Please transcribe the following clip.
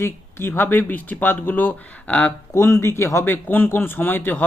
কীভাবে বৃষ্টিপাতগুলো কোন দিকে হবে, কোন কোন সময়তে হবে।